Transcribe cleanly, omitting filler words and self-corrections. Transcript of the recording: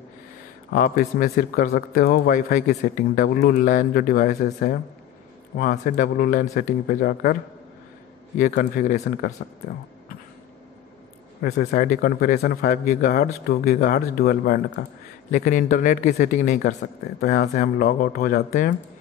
आप इसमें सिर्फ कर सकते हो वाईफाई की सेटिंग, WLAN जो डिवाइसेस हैं वहाँ से WLAN setting पे जाकर ये कॉन्फ़िगरेशन कर सकते हो। SSID configuration 5 GHz, 2 GHz dual band का, लेकिन इंटरनेट की सेटिंग नहीं कर सकते। तो यहाँ से हम लॉग आउट हो जाते हैं।